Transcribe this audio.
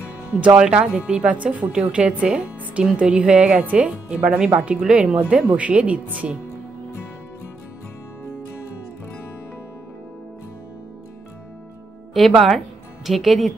জলটা দেখতেই পাচ্ছ ফুটে উঠেছে, স্টিম তৈরি হয়ে গেছে। এবার আমি বাটিগুলো এর মধ্যে বসিয়ে দিচ্ছি। এবার ঢেকে দিচ্ছি।